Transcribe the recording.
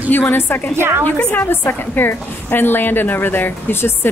You want a second pair? Yeah, you can have a second pair. And Landon over there, he's just sitting.